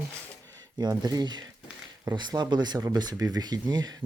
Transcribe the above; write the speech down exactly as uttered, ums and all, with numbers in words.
І Андрій розслабилися, робить собі вихідні.